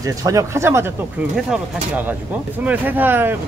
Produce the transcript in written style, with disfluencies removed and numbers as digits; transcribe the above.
이제 전역하자마자 또 그 회사로 다시 가가지고 23살부터.